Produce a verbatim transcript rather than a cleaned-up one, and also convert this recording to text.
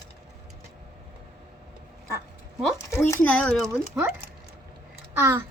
아, 뭐? 보이시나요, 여러분? 어? 아.